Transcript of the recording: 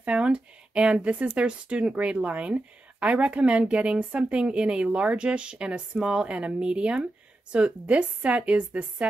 Found, and this is their student grade line. I recommend getting something in a largish and a small and a medium. So this set is the set.